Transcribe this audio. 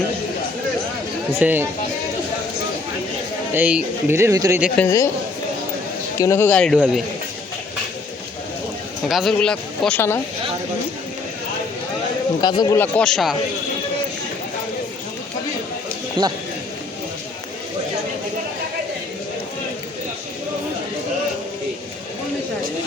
যে এই ভিড়ের ভিতরেই দেখবেন যে কেউ না কেউ গাড়ি ঢুকাবে। গাজরগুলা কষা না, গাজরগুলা কষা না।